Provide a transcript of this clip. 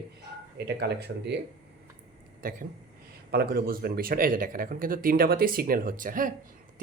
এটা কালেকশন দিয়ে দেখেন, ভালো করে বুঝবেন বিষয়টা। এই যে দেখেন, এখন কিন্তু তিনটা বাতি সিগন্যাল হচ্ছে, হ্যাঁ।